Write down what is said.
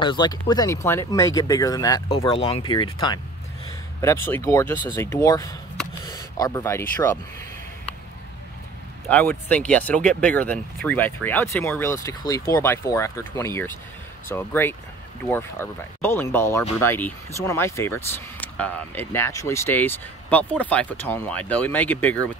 As like with any plant, it may get bigger than that over a long period of time. But absolutely gorgeous as a dwarf arborvitae shrub. I would think, yes, it'll get bigger than 3 by 3. I would say more realistically 4 by 4 after 20 years. So a great dwarf arborvitae. Bowling ball arborvitae is one of my favorites. It naturally stays about 4 to 5 foot tall and wide, though it may get bigger with